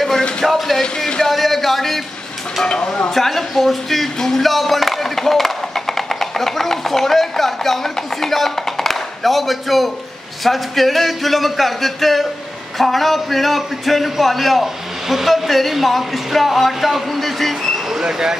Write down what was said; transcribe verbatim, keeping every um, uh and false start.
ورکشاپ لے کے جا رہیا گاڑی۔ چن پوستی دولہا بن کے دکھاؤ۔ گبھرو سوہرے گھر جاون خوشی نال۔ لو بچو، سس کیہڑے ظلم کر دتے، کھانا پینا پچھے لکا لیا۔ پتر، تیری ماں کس طرح آٹا گنھدی سی۔